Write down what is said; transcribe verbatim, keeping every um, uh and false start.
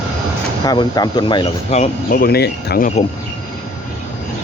พาเบิ่งตามต้นไม้เราพามาเบิ่งในถังครับผม